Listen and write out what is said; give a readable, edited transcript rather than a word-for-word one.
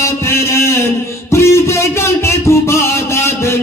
پھیرن، تریجے گھنٹے توں بعد آہدن۔